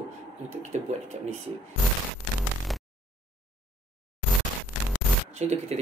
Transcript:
Untuk kita buat dekat Malaysia. Contoh kita.